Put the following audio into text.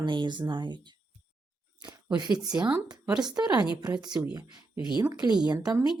Неї знають. Офіціант в ресторані працює, він клієнтам меню.